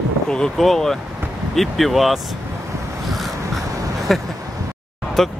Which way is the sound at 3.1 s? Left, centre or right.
Centre.